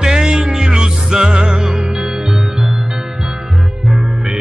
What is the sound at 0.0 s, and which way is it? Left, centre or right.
Music, centre.